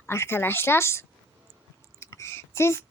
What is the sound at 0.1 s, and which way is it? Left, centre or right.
A woman's voice, left.